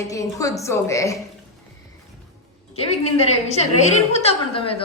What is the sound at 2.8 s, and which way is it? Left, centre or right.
A woman's voice, left.